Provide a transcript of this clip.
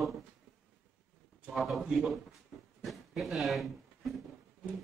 Cho hoạt động đi luôn. Cái này.